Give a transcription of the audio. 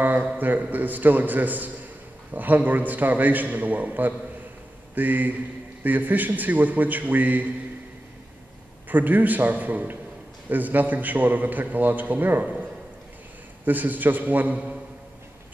There still exists hunger and starvation in the world, but the efficiency with which we produce our food is nothing short of a technological miracle. This is just one.